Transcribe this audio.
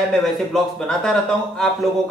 है मैं वैसे ब्लॉग्स बनाता रहता हूँ। आप लोगों का।